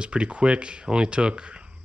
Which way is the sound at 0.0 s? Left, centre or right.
Right.